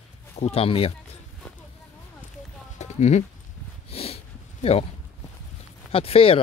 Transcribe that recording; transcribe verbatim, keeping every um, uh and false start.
Kutam miatt. Uh-huh. Jó. Hát félre.